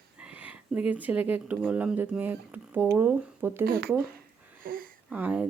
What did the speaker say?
দেখি ছেলেকে একটু বললাম যে তুমি একটু পড়ো, পড়তে থাকো। আর।